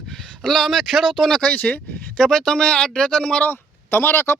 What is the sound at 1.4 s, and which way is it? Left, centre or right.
Speech, left.